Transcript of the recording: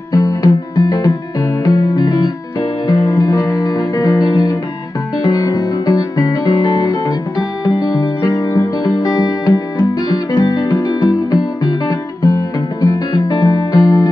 (no speech)